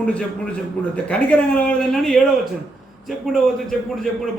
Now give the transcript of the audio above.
చెప్పుకుంటూ చెప్పుకుంటూ వస్తే కనికరం గలవాడు అని 7వ వచనం చెప్పుకుంటూ పోతూ చెప్పుకుంటూ చెప్పుకుంటూ.